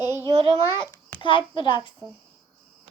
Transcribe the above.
Yoruma kalp bıraksın.